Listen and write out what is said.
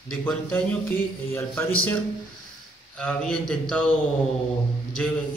De 40 años que al parecer había intentado